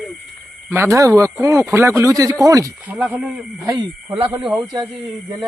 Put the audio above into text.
ମାଧବ ବାବୁ, କଣ ଖୋଲା ଖୋଲି ହଉଛି ଆଜି, କଣ କି? ଖୋଲା ଖୋଲି ଭାଇ, ଖୋଲା ଖୋଲି ହଉଛି ଆଜି ଗେଲେ।